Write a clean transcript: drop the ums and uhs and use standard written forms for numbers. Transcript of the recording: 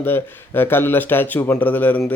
அந்த கல்லில் ஸ்டாச்சு பண்ணுறதுலேருந்து.